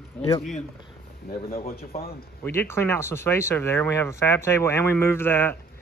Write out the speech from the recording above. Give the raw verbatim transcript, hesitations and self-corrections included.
Yep. Once again. Never know what you'll find. We did clean out some space over there, and we have a fab table, and we moved that.